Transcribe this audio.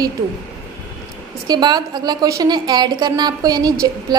2। इसके बाद अगला क्वेश्चन है ऐड करना आपको, यानी।